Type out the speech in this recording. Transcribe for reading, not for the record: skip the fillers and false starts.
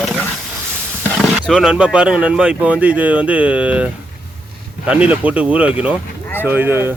So நண்பா பாருங்கள் நண்பா, இப்போ வந்து இது வந்து தண்ணியில் போட்டு ஊற வைக்கணும். ஸோ இது.